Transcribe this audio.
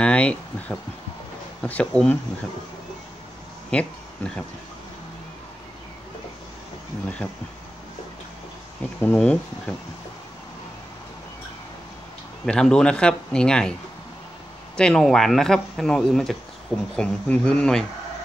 นะครับ ผักชะอมนะครับ เห็ดนะครับ นะครับ เห็ดหูหนูนะครับ ไปทำดูนะครับ ง่ายๆ ใจ๊หน่อหวานนะครับ ถ้าหน่ออื่นมันจะขมๆ หืนๆ หน่อย